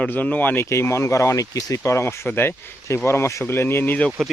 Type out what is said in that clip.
জন্য অনেকেই মন গড়া অনেক কিছুই পরামর্শ দেয়, সেই পরামর্শগুলো নিয়ে নিজেও ক্ষতি।